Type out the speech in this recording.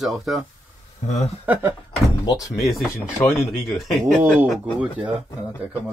Ist auch da. Einen mordmäßigen Scheunenriegel. Oh, gut, ja. Ja, da kann man.